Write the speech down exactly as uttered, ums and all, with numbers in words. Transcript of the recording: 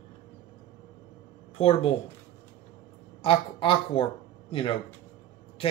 Portable aqua, aqua, you know,